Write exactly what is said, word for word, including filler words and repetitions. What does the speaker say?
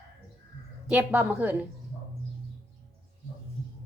เจ็บบ่เมื่อคืนนี่?